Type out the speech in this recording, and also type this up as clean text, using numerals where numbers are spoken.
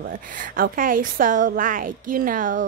Okay, so like, you know,